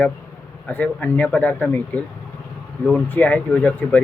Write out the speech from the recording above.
असे अन्य पदार्थ मिळतील. लोणची आहेत योजकची बरी.